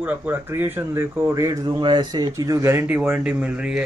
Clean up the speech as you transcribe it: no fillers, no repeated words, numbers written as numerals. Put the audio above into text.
पूरा पूरा क्रिएशन देखो, रेट दूंगा ऐसे चीज़ों की गारंटी वारंटी मिल रही है।